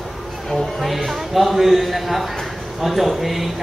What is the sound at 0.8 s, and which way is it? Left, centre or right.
Speech, centre.